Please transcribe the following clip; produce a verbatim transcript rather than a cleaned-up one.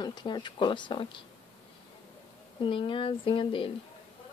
Não tem articulação aqui. Nem a asinha dele.